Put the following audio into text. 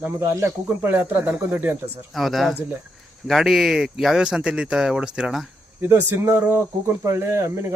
ನಮ್ಮದು ಅಲ್ಲೇ ಕೂಕನಪಳ್ಳಿ ಹತ್ರ ದನಕಂದೊಡ್ಡಿ ಅಂತ ಸರ್. ಹೌದಾ? ಜಿಲ್ಲೆ. ಗಾಡಿ ಯಾವ್ಯಾವ ಸಂತೆಯಲ್ಲಿ ಓಡಿಸ್ತೀರಣ್ಣ? ಇದು ಸಿನ್ನೂರು, ಕೂಕನಪಳ್ಳಿ, ಅಮ್ಮಿನ.